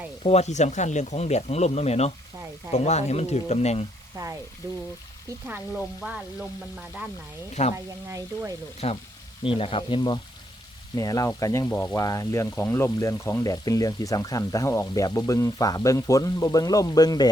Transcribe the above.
เพราะว่าที่สำคัญเรื่องของแดดของลมเนาะแม่เนาะ ใช่ใช่ ต้องวางให้มันถูกตำแหน่ง ใช่ ดูทิศทางลมว่าลมมันมาด้านไหน ครับ อะไรยังไงด้วยลูก ครับ นี่แหละครับเห็นบ่แม่เรากันยังบอกว่าเรื่องของลมเรื่องของแดดเป็นเรื่องที่สำคัญแต่เราออกแบบบ่เบิ่งฟ้าเบิ่งฝนบ่เบิ่งลมเบิ่งแดด